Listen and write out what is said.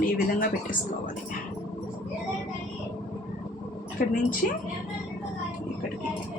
ఈ విధంగా పెట్టేసుకోవాలి. ఇక్కడి నుంచి ఇక్కడికి.